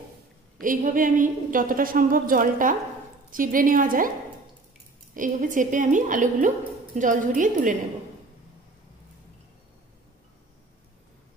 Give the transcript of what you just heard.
এইভাবে আমি যতটা সম্ভব জলটা চিবড়ে নেওয়া যায় এইভাবে চেপে আমি আলুগুলো জল ঝরিয়ে তুলে নেব।